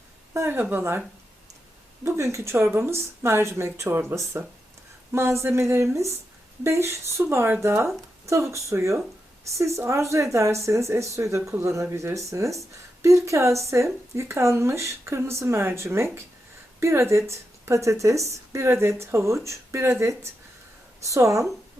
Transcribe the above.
Merhabalar. Bugünkü çorbamız mercimek çorbası. Malzemelerimiz 5 su bardağı tavuk suyu. Siz arzu ederseniz et suyu da kullanabilirsiniz. 1 kase yıkanmış kırmızı mercimek, 1 adet patates, 1 adet havuç, 1 adet soğan.